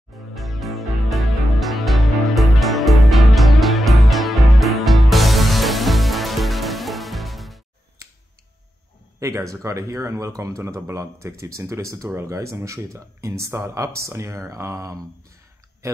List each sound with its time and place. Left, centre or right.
0.3 s music: centre
9.2 s speech: right